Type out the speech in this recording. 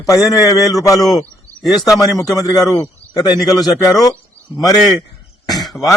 15,000 రూపాయలు వేస్తామని ముఖ్యమంత్రి గారు గత ఎన్నికల్లో చెప్పారు. మరి.